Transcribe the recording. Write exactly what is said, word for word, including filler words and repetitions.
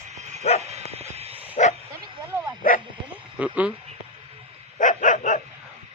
તમે વહેલો વાઢી દીધો ને? હમ.